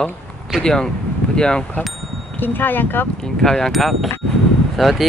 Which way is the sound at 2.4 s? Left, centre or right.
Left.